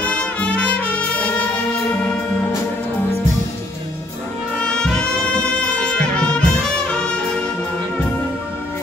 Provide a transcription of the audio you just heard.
Just right around the corner.